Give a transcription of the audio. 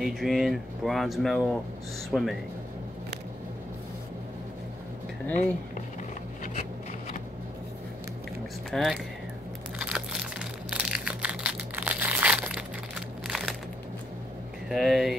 Adrian, bronze medal swimming. Okay. Next pack. Okay,